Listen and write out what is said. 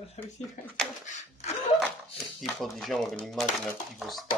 È tipo, diciamo che l'immagine è tipo.